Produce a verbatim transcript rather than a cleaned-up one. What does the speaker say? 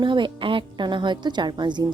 হবে এক টানা হয়তো চার পাঁচ দিন।